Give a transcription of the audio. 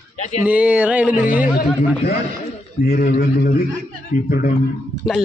நேராக எழுந்திருக்கு. நேரே உயர்ந்துள்ளது. கீப்பரிடம். நல்ல.